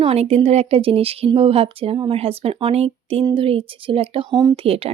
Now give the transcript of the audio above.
অনেক দিন ধরে একটা জিনিস কিনবো ভাবছিলাম। আমার হাজব্যান্ড অনেক দিন ধরে ইচ্ছে ছিল একটা হোম থিয়েটার।